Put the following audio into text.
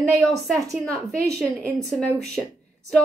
And they are setting that vision into motion.